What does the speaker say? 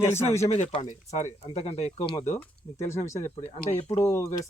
తెలిసిన విషయమే చెప్పండి. సారీ, అంతకంటే ఎక్కువ వద్దు. మీకు తెలిసిన విషయం చెప్పండి. అంటే ఎప్పుడు వేస్తారు?